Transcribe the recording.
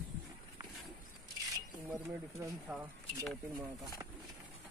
उम्र में डिफरेंस था 2-3 माह का।